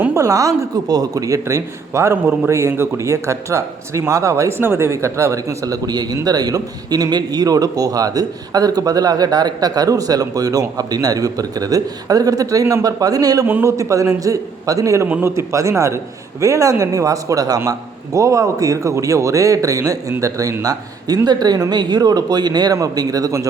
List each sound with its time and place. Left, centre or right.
0.2 s a man's voice: right